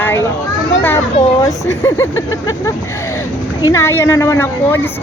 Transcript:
Tapos, inaya na naman ako. Diyos.